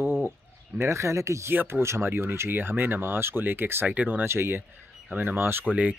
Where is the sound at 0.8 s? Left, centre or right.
Right.